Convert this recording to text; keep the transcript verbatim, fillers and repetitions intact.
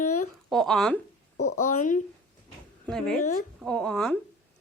O an. O an. Evet. O an.